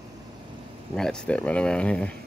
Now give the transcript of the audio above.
Rats that run around here.